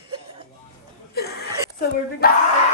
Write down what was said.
So where'd we go?